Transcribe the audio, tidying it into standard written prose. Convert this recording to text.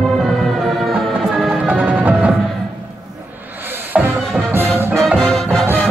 (no speech)